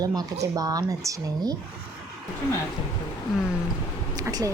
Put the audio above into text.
మాకైతే బాగా నచ్చినాయి. మ్యాచ్ అవుతుంది. అట్లా.